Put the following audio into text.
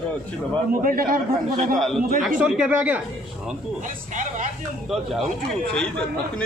ଅଛି ଦେବା। ଆକ୍ସନ କେବେ ଆଜ୍ଞା? ଶୁଣନ୍ତୁ ତ, ଯାଉଛୁ ସେଇ ପ୍ରତିନିଧି।